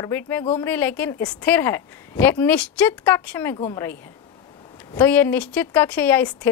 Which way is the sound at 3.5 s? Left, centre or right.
Centre.